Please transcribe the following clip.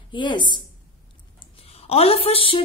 Yes. All of us should.